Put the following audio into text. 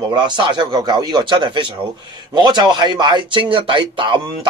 啦，37個99，呢個真係非常好。我就係買精一底咁。